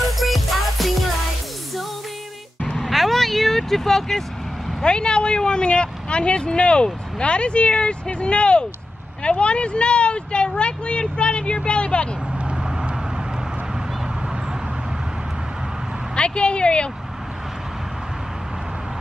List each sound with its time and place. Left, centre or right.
0.2 s music: centre
2.8 s vehicle: centre
4.8 s speech: left
12.4 s vehicle: right
16.2 s speech: left